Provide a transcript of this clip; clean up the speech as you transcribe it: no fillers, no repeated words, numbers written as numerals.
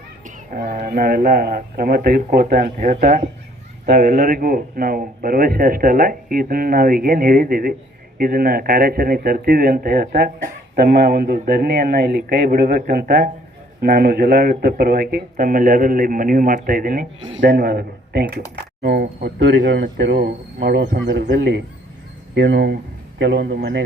ನಾವೆಲ್ಲ ಕ್ರಮ ತೆಗೆದುಕೊಳ್ತಾ ಅಂತ ಹೇಳ್ತಾ, ತಾವೆಲ್ಲರಿಗೂ ನಾವು ಭರವಸೆ ಅಷ್ಟೇ ಅಲ್ಲ, ಇದನ್ನು ನಾವು ಈಗೇನು ಹೇಳಿದ್ದೀವಿ ಇದನ್ನು ಕಾರ್ಯಾಚರಣೆಗೆ ತರ್ತೀವಿ ಅಂತ ಹೇಳ್ತಾ, ತಮ್ಮ ಒಂದು ಧರಣಿಯನ್ನು ಇಲ್ಲಿ ಕೈ ಬಿಡಬೇಕಂತ ನಾನು ಜಿಲ್ಲಾಡಳಿತ ಪರವಾಗಿ ತಮ್ಮೆಲ್ಲರಲ್ಲಿ ಮನವಿ ಮಾಡ್ತಾ ಇದ್ದೀನಿ. ಧನ್ಯವಾದಗಳು. Thank you. ನಾವು ಒತ್ತುವರಿಗಳನ್ನು ತೆರವು ಮಾಡುವ ಸಂದರ್ಭದಲ್ಲಿ ಏನು ಕೆಲವೊಂದು ಮನೆ.